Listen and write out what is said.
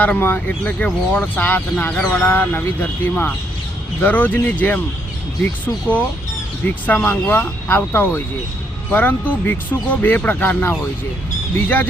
વિસ્તારમાં એટલે કે વોર્ડ 7 નાગરવાડા નવી ધરતીમાં દરરોજની જેમ ભિક્ષુકો ભિક્ષા માંગવા આવતા હોય છે, પરંતુ ભિક્ષુકો બે પ્રકારના હોય છે. બીજા જે